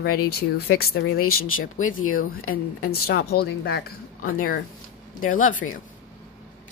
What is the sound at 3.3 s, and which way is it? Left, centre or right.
A woman's voice, left.